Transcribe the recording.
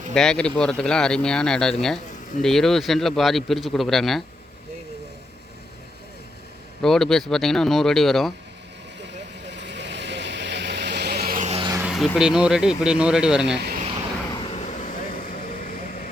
Bakery போகிறதுக்கெல்லாம் அருமையான இடம் இதுங்க. இந்த 20 சென்ட்டில் பாதி பிரித்து கொடுக்குறாங்க. ரோடு பேஸ் பார்த்திங்கன்னா 100 அடி வரும். இப்படி 100 அடி, இப்படி 100 அடி வருங்க.